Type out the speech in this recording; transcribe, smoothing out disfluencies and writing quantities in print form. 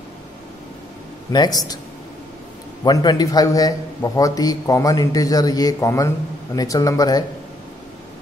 Next 125 है, बहुत ही common integer, ये common natural number है।